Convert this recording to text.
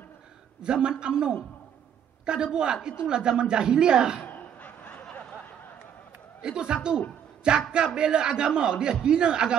Zaman UMNO? Tak ada buat. Itulah zaman jahiliah. Itu satu. Cakap bela agama, dia hina agama.